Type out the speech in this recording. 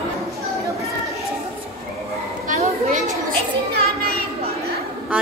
Կարող վրան չնստել։ Էսի նանայի բանը։